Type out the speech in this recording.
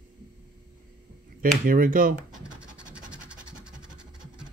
Okay, here we go.